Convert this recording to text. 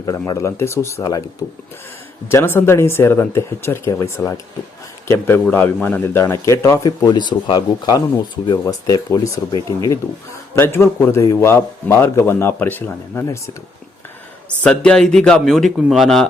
ಬಿಡುಗಡೆ ಮಾಡದಂತೆ ಸೂಚಿಸಲಾಗಿತ್ತು. ಜನಸಂದಣಿ ಸೇರದಂತೆ ಎಚ್ಚರಿಕೆ ವಹಿಸಲಾಗಿತ್ತು. ಕೆಂಪೇಗೌಡ ವಿಮಾನ ನಿಲ್ದಾಣಕ್ಕೆ ಟ್ರಾಫಿಕ್ ಪೊಲೀಸರು ಹಾಗೂ ಕಾನೂನು ಸುವ್ಯವಸ್ಥೆ ಪೊಲೀಸರು ಭೇಟಿ ನೀಡಿದ್ದು, ಪ್ರಜ್ವಲ್ ಕರೆದೊಯ್ಯುವ ಮಾರ್ಗವನ್ನು ಪರಿಶೀಲನೆಯನ್ನು ನಡೆಸಿದರು. ಸದ್ಯ ಇದೀಗ ಮ್ಯೂನಿಕ್ ವಿಮಾನ.